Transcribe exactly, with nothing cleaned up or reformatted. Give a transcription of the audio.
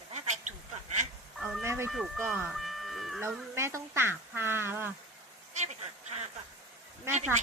แม่ไปถูก่อนนะ เอาแม่ไปถูก่อน แล้วแม่ต้องตากผ้าป่ะ แม่ไปตากผ้าก่อน แม่ซัก